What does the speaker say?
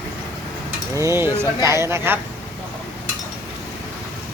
นี่สนใจนะครับ